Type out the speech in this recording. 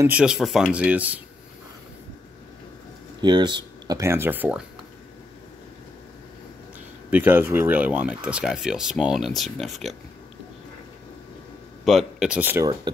And just for funsies, here's a Panzer IV. Because we really want to make this guy feel small and insignificant. But it's a Stuart.